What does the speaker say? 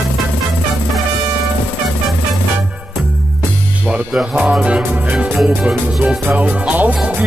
Zwarte haren en ogen zo fel als die.